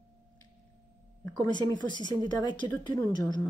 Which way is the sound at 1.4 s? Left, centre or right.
Centre.